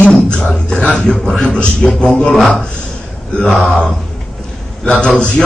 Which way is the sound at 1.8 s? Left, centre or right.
Centre.